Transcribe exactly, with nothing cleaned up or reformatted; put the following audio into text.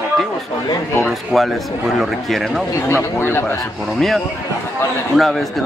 Motivos por los cuales pues lo requieren, ¿no? Pues un apoyo para su economía. Una vez que